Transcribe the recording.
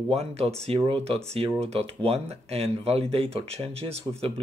1.0.0.1 and validate our changes with the